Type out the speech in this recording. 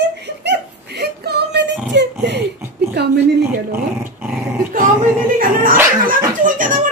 কামড়ে নিচ্ছে। তুই কামড়ে নিলি কেন? তুই কামড়ে নিলি কেন? রাত্রেবেলা আমি চুলকে দেবো।